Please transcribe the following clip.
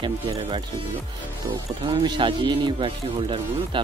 অ্যাম্পিয়ারের ব্যাটারিগুলো। তো প্রথমে আমি সাজিয়ে নিই ব্যাটারি হোল্ডারগুলো।